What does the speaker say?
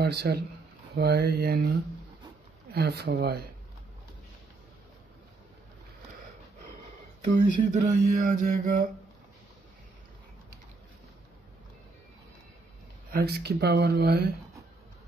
Partial y यानी fy। तो इसी तरह ये आ जाएगा x की पावर y।